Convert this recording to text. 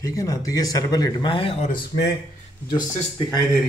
ठीक है ना। तो ये सेरेब्रल एडिमा है और इसमें जो सिस्ट दिखाई दे रही।